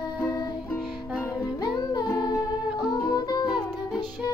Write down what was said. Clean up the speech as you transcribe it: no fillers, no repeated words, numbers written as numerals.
I remember all the laughter we shared.